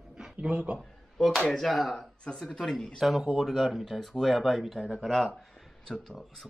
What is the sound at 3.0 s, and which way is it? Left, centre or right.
Speech, centre.